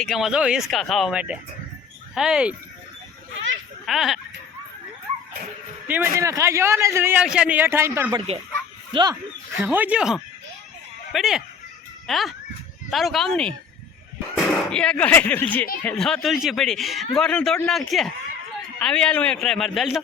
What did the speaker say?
કે જો હિસકા ખાવા માટે. હે હા, ધીમે ધીમે ખાઈ જવા ને તો લઈ આવશે નહીં હેઠા પણ પડકે. જો હું જો પડી. હા, તારું કામ નહીં. એ ગઈ તુલસી, જો તુલસી પડી, ગોઠણ તોડ નાખશે. આવી હાલ, હું એક ટ્રાય મારી દલ તો.